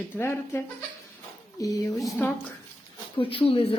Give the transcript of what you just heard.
Четверте. І ось так почули.